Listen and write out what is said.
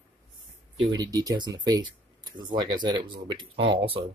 do any details in the face, because like I said, it was a little bit too small, so.